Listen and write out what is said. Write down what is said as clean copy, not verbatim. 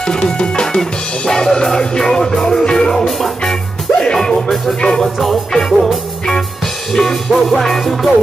Father like your daughters at home. They are mention for what's on the floor. He's programmed to go.